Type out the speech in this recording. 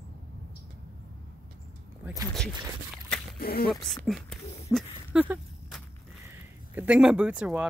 Why can't she? Whoops. Good thing my boots are water.